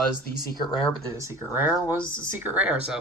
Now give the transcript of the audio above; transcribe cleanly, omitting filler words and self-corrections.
Was the secret rare, but the secret rare was the secret rare, so.